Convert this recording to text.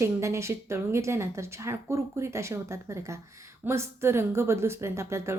शेंगदाणे असे तळून घेतले ना तर छान कुरकुरीत असे होतात बरं का. मस्त रंग बदलूसपर्यंत आपल्याला तळून.